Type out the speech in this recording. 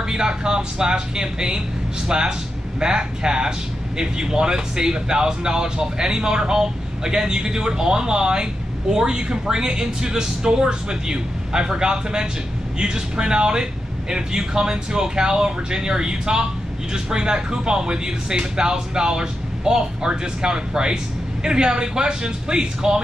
rv.com/campaign/mattcash if you want to save $1,000 off any motorhome. Again, you can do it online or you can bring it into the stores with you. I forgot to mention, you just print out it, and if you come into Ocala, Virginia, or Utah, you just bring that coupon with you to save $1,000 off our discounted price. And if you have any questions, please call me.